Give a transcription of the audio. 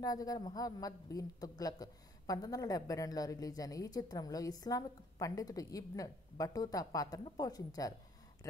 రాజుగారు Mohammed bin Tughlaq 1972లో release అయిన ఈ చిత్రంలో ఇస్లామిక్ పండితుడు ఇబ్న్ బటూతా పాత్రను పోషించారు.